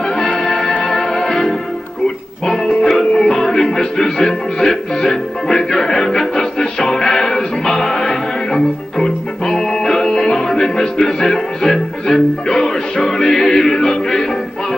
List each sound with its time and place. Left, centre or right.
0.1 s music: centre
0.8 s music: centre
2.5 s music: centre
12.4 s music: left
13.0 s music: centre